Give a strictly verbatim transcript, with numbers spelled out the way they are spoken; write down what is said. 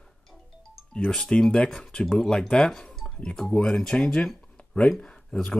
your Steam Deck to boot like that. You could go ahead and change it, right? Let's go.